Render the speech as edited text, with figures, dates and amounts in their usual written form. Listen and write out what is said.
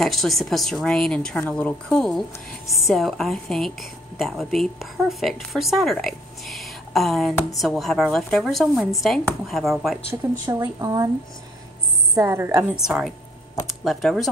Actually supposed to rain and turn a little cool, so I think that would be perfect for Saturday. And so we'll have our leftovers on Wednesday. We'll have our white chicken chili on Saturday. I mean, sorry, leftovers.